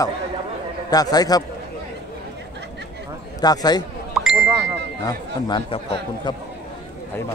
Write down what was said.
จากไสครับ จากไส โพนทองครับ เอา มันหมานครับ ขอบคุณครับ ไผมา